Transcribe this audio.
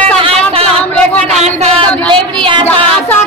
सरकार से हम लोगों का निवेदन है डिलीवरी आशा।